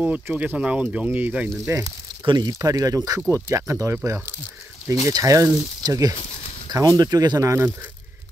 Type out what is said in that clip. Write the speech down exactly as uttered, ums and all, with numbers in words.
쪽에서 나온 명이가 있는데 그거는 이파리가 좀 크고 약간 넓어요. 근데 이제 자연 저기 강원도 쪽에서 나는.